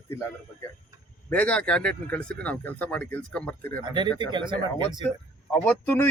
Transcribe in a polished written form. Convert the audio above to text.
ಇಲ್ಲ ಅದ್ರ ಬಗ್ಗೆ. ಬೇಗ ಕ್ಯಾಂಡಿಡೇಟ್ನ ಕಳಿಸಿದ್ರೆ ನಾವು ಕೆಲಸ ಮಾಡಿ ಗೆಲ್ಸ್ಕೊಂಬರ್ತೀರಿ ಅನ್ನೋ ಅದೇ ರೀತಿ ಕೆಲಸ ಮಾಡಿ ಅವತ್ತೂ.